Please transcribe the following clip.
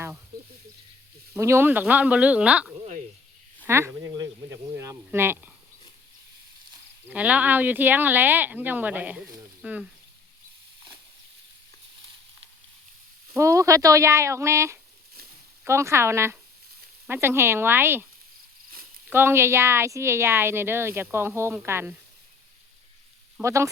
บ่ยุ้มดอกเนาะ มันบ่ลึกเนาะ โอ้ย ฮะ มันยังลึก มันจากมือนำ แน่ ให้เราเอาอยู่เถียงนั่นแหละ มันจังบ่ได้ โอ้ เคยโตยายออกแน่ กองข้าวนะ มันจังแห้งไว กองยายๆ สิยายๆ เนี่ยเด้อ อย่ากองโฮมกัน บ่ต้อง